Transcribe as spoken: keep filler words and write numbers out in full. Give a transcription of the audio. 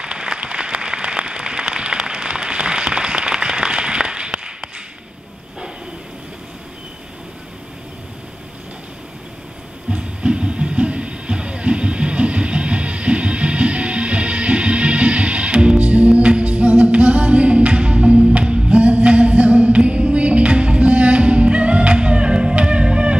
Too late for the party, but that don't mean we can play.